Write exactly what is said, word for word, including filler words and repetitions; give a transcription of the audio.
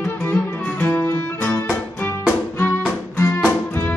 (no speech)